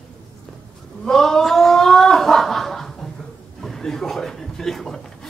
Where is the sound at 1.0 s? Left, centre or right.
Centre.